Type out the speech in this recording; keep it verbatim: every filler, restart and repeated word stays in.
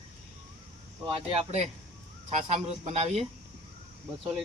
તો આજે આપણે છાસામૃત બનાવીએ. બસો.